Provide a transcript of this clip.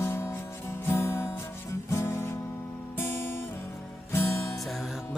จาก